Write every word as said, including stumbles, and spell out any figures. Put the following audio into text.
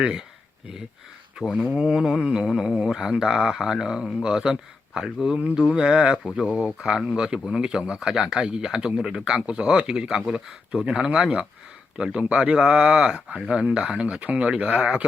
예, 조눈은 눈을 한다 하는 것은 밝음둠에 부족한 것이 보는 게 정확하지 않다. 이게 한쪽 눈을 이렇게 감고서 지그시 감고서 조준하는 거 아니야. 쫄뚱빠리가 밟는다 하는 거 총열이 이렇게.